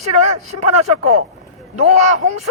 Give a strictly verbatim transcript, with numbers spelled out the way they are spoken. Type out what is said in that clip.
씨를 심판하셨고 노아 홍수.